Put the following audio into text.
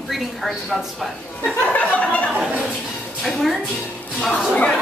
Greeting cards about sweat. I've learned.